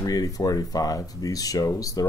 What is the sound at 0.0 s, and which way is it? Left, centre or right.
Speech, left.